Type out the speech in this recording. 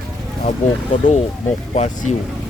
อะโวคาโดหมกปลาซิว